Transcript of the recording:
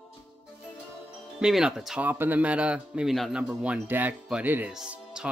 Maybe not the top of the meta, maybe not number one deck, but it is top.